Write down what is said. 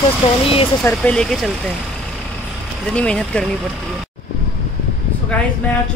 तो स्टॉल ही ऐसे सर पे लेके चलते हैं, इतनी मेहनत करनी पड़ती है। सो गाइस मैं आ